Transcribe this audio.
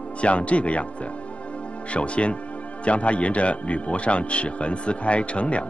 像这个样子。首先，将它沿着铝箔上齿痕撕开成两。